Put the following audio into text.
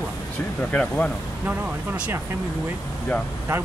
Sí, pero que era cubano. No, no, él conocía a Hemingway. Ya.